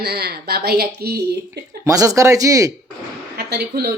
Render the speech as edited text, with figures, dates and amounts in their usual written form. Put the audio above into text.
ना बाबा या की. मसाज करायची. हाताने खुलव.